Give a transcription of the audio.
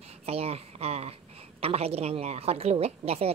Saya tambah lagi dengan hot glue. Biasa.